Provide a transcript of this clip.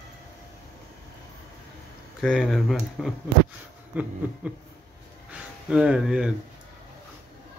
كاين الماء. يعني.